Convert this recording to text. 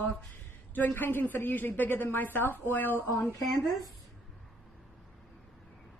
Doing paintings that are usually bigger than myself, oil on canvas.